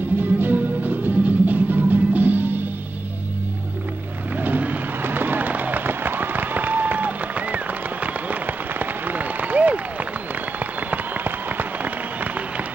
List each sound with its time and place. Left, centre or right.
0.2 s music: right
4.4 s vehicle: right
5.0 s fireworks: right
10.9 s applause: right